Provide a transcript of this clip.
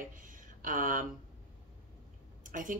I think